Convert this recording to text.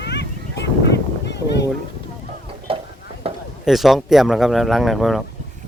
โอ้ ได้สองเตรียมแล้วครับหลังนั้นพ่อน้อง